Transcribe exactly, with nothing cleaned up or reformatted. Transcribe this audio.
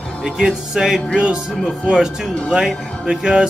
It gets saved real soon before it's too late, because